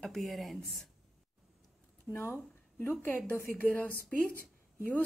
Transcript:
Appearance. Now look at the figure of speech used.